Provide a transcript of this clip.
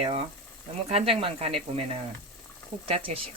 너무 간장만 간해 보면은 국 자체가.